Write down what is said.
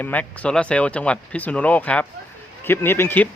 Max Solar Cell จังหวัดพิษณุโลกครับ คลิปนี้เป็นคลิป